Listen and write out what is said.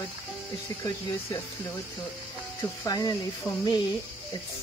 If she could use her flute to finally, for me, it's